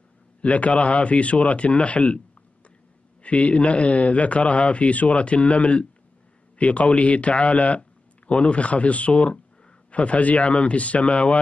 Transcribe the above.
ذكرها في سورة النحل، ذكرها في سورة النمل في قوله تعالى: ونفخ في الصور ففزع من في السماوات.